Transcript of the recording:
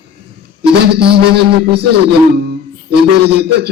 ఇదేంటి తీయలేదని చెప్పేసి నేను ఎంక్వైరీ చేస్తే.